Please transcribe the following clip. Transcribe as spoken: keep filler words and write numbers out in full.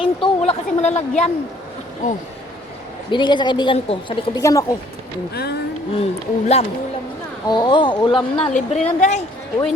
To, wala kasi malalagyan. Oh. Binigay sa kaibigan ko. Sabi ko, bigyan mo ako. Mm. Ah, Mm, ulam. Ulam na. Oo, ulam na. Libre na dai. Uwi.